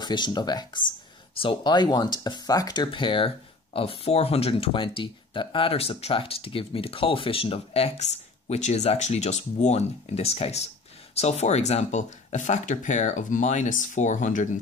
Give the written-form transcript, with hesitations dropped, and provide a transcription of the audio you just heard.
Coefficient of x. So I want a factor pair of 420 that add or subtract to give me the coefficient of x, which is actually just 1 in this case. So for example, a factor pair of minus 400.